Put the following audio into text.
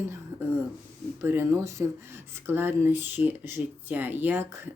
Переносив складнощі життя, як